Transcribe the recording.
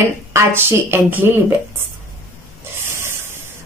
Archie and Lilibet.